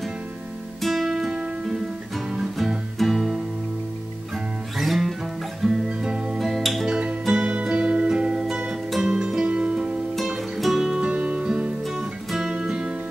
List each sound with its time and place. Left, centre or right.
0.7 s music: centre
4.7 s music: centre
5.9 s music: centre
6.3 s music: centre
6.9 s music: centre
10.1 s music: centre
11.0 s music: right
12.3 s music: centre